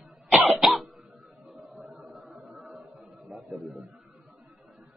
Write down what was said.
Not everybody.